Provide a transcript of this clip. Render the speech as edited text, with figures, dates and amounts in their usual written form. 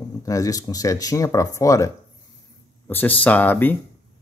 Um transistor com setinha para fora, você sabe.